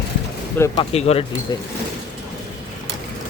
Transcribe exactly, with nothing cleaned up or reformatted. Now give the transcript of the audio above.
পুরো পাখি ঘরের ডিজাইন।